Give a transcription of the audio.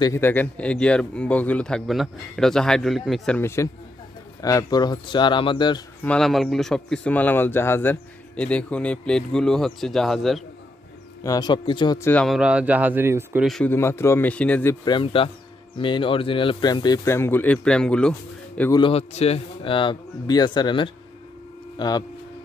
দেখে থাকেন, এই গিয়ার বক্সগুলো থাকবে না। এটা হচ্ছে hydraulic mixer machine. তারপর হচ্ছে আর আমাদের মালামালগুলো সব কিছু মালামাল জাহাজের। এই দেখুন, এই প্লেটগুলো হচ্ছে জাহাজের। সব কিছু হচ্ছে আমরা জাহাজের ইউজ করি। শুধুমাত্র মেশিনের যে ফ্রেমটা, মেইন অরিজিনাল ফ্রেমটা, এই ফ্রেমগুলো এগুলো হচ্ছে বিএসআরএমের।